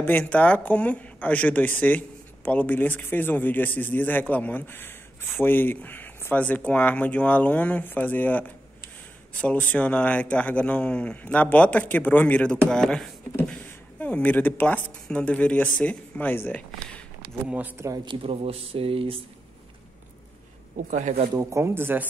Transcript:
Arrebentar como a G2C. Paulo Bilynskyj fez um vídeo esses dias reclamando. Foi fazer com a arma de um aluno, solucionar a recarga na bota, quebrou a mira do cara. É uma mira de plástico, não deveria ser, mas é. Vou mostrar aqui para vocês o carregador com 17.